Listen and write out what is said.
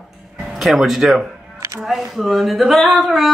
Kim, what'd you do? I flew into the bathroom.